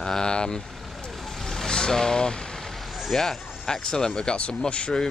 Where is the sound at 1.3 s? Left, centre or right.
Centre.